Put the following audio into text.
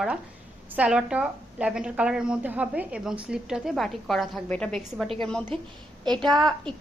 করা। সালোয়ারটা ল্যাভেন্ডার কালারের মধ্যে হবে এবং স্লিপটাতে বাটিক করা থাকবে। এটা বেক্সি বাটিকের মধ্যে। এটা।